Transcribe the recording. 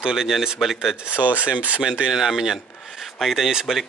Tulad niyan is baliktad. So, semento na namin yan. Makikita nyo is baliktad.